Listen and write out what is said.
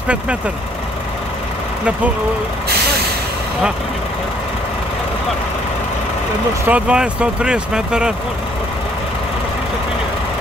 5 metara. Aha. Jedno 120, 130 metara.